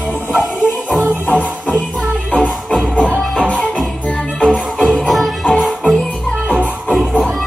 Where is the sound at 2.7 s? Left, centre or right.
Left.